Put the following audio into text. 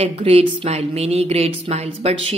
A great smile, many great smiles, but she